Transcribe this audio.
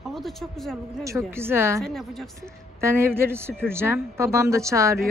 Hava da çok güzel bugün Özge. Çok güzel. Sen ne yapacaksın? Ben evleri süpüreceğim. Babam da çağırıyor.